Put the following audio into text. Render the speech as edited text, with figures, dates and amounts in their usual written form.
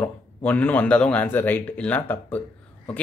ஒன்றுன்னு வந்தால் தான் உங்கள் ஆன்சர் ரைட், இல்லைனா தப்பு. ஓகே.